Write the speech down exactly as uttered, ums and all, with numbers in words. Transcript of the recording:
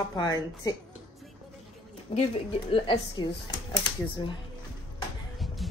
And take give, give excuse excuse me.